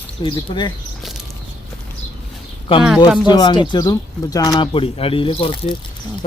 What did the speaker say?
ഇതിപ്പോ കമ്പോസ്റ്റ് വാങ്ങിച്ചതും ചാണകപ്പൊടി അടിയിൽ കുറച്ച്.